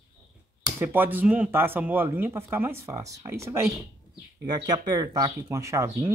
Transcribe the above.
Você pode desmontar essa molinha para ficar mais fácil. Aí você vai pegar aqui, apertar aqui com a chavinha.